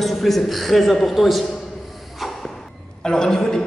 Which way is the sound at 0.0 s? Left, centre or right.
Centre.